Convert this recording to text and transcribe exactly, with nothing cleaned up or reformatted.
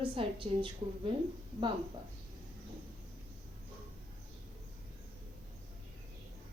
Side change করবেন, বাম পা।